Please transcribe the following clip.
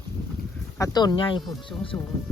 เอาต้นใหญ่ผุนสูงสูง